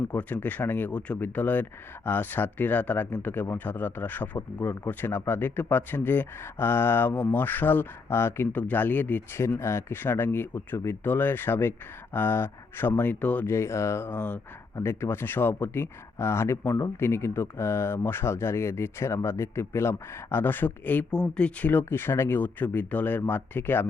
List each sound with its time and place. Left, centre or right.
0.1 s speech: left
7.1 s speech: centre
7.3 s speech: left
8.5 s speech: left
9.6 s speech: left
13.0 s speech: left
13.4 s speech: left
14.2 s speech: left
14.8 s speech: left
21.1 s speech: centre
21.7 s speech: left